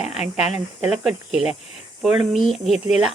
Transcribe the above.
आणि त्यानंतर त्याला कट केलं आहे. पण मी घेतलेला.